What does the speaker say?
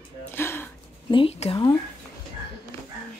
There you go.